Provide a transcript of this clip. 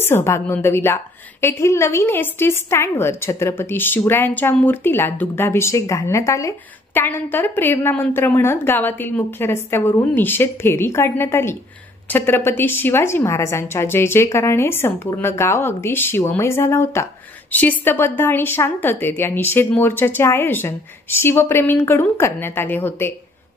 सहभाग नोंदविला. येथील नवीन ST स्टँडवर छत्रपती शिवरायांच्या मूर्तीला दुग्धाभिषेक घालण्यात आले. त्यानंतर प्रेरणा मंत्र म्हणत गावातील मुख्य रस्त्यावरून निषेध फेरी काढण्यात आली. छत्रपती शिवाजी महाराजांच्या जय जयकाराने संपूर्ण गाव अगदी शिवमय झाला होता. शिस्तबद्ध आणि शांततेत या निषेध मोर्चाचे आयोजन शिवप्रेमींकडून करण्यात आले होते.